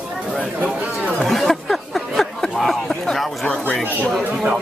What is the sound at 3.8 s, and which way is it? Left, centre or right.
Speech, right.